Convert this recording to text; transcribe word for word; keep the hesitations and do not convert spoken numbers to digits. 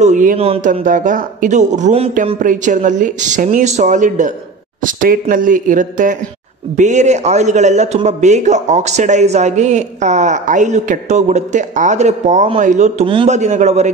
ಏನು ಅಂತಂದಾಗ ಇದು ರೂಮ್ ಟೆಂಪ್ರೇಚರ್ನಲ್ಲಿ ಸೆಮಿ ಸಾಲಿಡ್ ಸ್ಟೇಟ್ನಲ್ಲಿ ಇರುತ್ತೆ. ಬೇರೆ ಆಯಿಲ್ಗಳೆಲ್ಲ ತುಂಬ ಬೇಗ ಆಕ್ಸಿಡೈಸ್ ಆಗಿ ಆಯಿಲು ಕೆಟ್ಟೋಗ್ಬಿಡುತ್ತೆ. ಆದರೆ ಪಾಮ್ ಆಯಿಲು ತುಂಬ ದಿನಗಳವರೆಗೆ.